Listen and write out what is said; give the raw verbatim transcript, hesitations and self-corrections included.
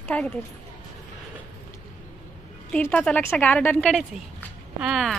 काय ग तीर्थ? तीर्थाचं लक्ष गार्डनकडेच आहे. हां.